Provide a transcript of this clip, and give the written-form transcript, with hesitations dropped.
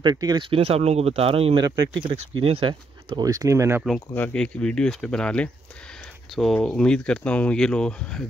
Practical experience आप लोगों को बता रहा हूँ, ये मेरा प्रैक्टिकल एक्सपीरियंस है, तो इसलिए मैंने आप लोगों को कहा कि एक वीडियो इस पर बना लें। तो उम्मीद करता हूँ ये लोग।